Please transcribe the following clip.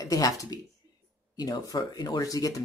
They have to be, you know, in order to get them.